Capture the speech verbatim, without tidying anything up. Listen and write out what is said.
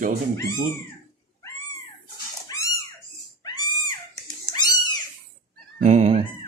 Kausap mo tibod. Mm.